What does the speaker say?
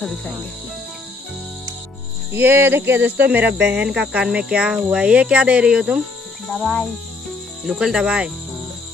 दिखाएंगे। ये देखिए दोस्तों, मेरा बहन का कान में क्या हुआ है। ये क्या दे रही हो तुम? दवाई। लोकल दवाई।